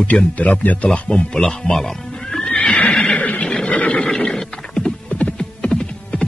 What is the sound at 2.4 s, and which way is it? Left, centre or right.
Horse, left.